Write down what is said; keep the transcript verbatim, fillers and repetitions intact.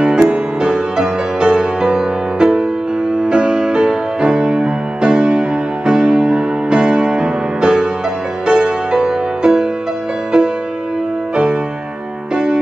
(no speech)